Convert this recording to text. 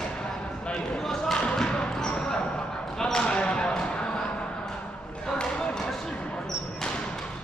来一个。